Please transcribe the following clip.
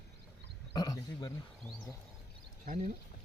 जैसे भरणे. छान आहे ना.